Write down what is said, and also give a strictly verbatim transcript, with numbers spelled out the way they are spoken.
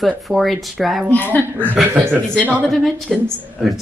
Foot four inch drywall. He's in all the dimensions.